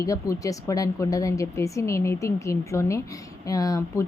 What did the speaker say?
పూజ చేసుకోవడానికి ఉండదని చెప్పేసి నేనైతే ఇంక ఇంట్లోనే పూజ.